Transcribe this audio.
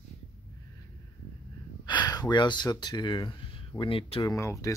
We need to remove this.